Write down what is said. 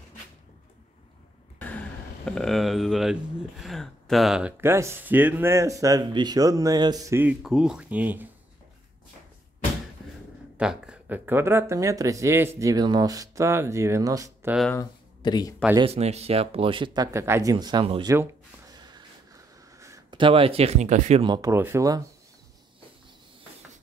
Здрасте. Так, гостиная, совмещенная с кухней. Так, квадратный метр здесь 90, 93. Полезная вся площадь, так как один санузел. Бытовая техника фирма Профила.